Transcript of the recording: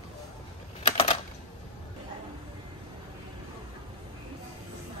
(no speech)